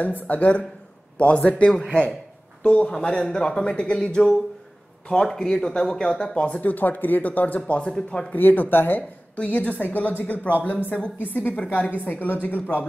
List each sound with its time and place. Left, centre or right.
0.0 s a woman's voice: left
7.8 s speech: centre
8.4 s a woman's voice: left